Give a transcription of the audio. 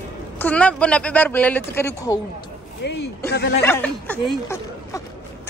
Cause nna bonape ba re boleletse ka di-code. Hey, kabela ka re, hey.